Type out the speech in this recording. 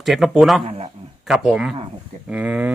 7นะปูเนาะ นั่นแหละ ครับผม 5 6 7 อืม